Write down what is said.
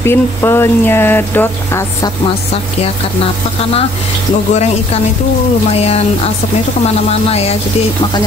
Penyedot asap masak ya. Karena apa? Karena ngegoreng ikan itu lumayan asapnya itu kemana-mana ya. Jadi makanya.